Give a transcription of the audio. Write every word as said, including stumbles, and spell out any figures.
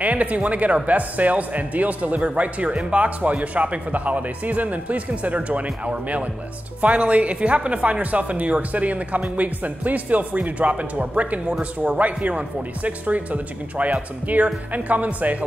And if you want to get our best sales and deals delivered right to your inbox while you're shopping for the holiday season, then please consider joining our mailing list. Finally, if you happen to find yourself in New York City in the coming weeks, then please feel free to drop into our brick and mortar store right here on forty-sixth Street so that you can try out some gear and come and say hello.